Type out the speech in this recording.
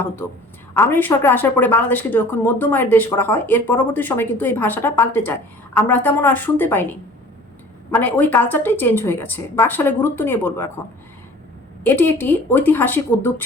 হতো। আওয়ামী লীগ সরকার আসার পরে বাংলাদেশকে যখন মধ্যম আয়ের দেশ করা হয়, এর পরবর্তী সময় কিন্তু এই ভাষাটা পাল্টে যায়, আমরা তেমন আর শুনতে পাইনি, মানে ওই কালচারটাই চেঞ্জ হয়ে গেছে। বাকশালের গুরুত্ব নিয়ে বলবো এখন। এটি একটি ঐতিহাসিক উদ্যোগ।